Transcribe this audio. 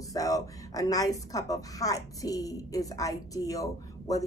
So a nice cup of hot tea is ideal, whether